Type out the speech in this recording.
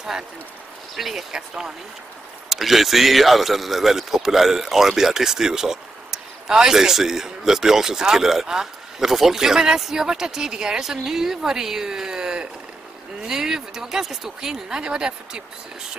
Har jag inte den blekaste aning. Jay-Z är ju annars en väldigt populär R&B artist i USA. Ja, just det. Jay-Z, det är Beyoncés kille där. Men får folk igen? Jo, Men alltså, jag har varit där tidigare så nu var det ju. Nu, det var ganska stor skillnad. Jag var där för typ